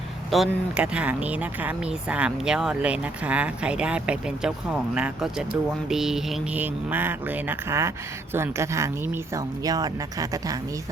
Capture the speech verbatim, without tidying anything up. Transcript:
ต้นกระถางนี้นะคะมีสามยอดเลยนะคะ ใครได้ไปเป็นเจ้าของนะ ก็จะดวงดีเฮงๆมากเลยนะคะ ส่วนกระถางนี้มีสองยอดนะคะ กระถางนี้